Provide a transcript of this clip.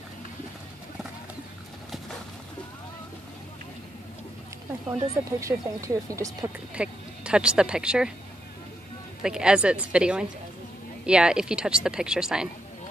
My phone does a picture thing too if you just touch the picture, like as it's videoing. Yeah, if you touch the picture sign.